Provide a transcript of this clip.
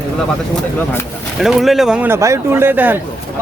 এগুলো বাতাসের মধ্যে এগুলো ভাঙবে না। এটা উল্টাইলে ভাঙবে না ভাই, একটু উল্টে দেখেন।